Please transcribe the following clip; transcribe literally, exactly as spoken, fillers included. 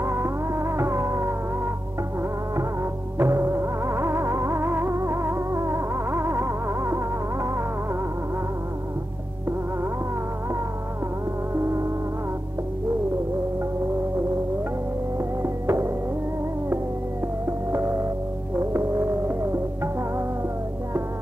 (no speech)